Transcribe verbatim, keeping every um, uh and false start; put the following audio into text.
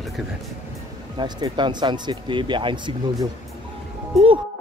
Look at that. Nice Cape Town sunset there behind Signal Hill. Ooh.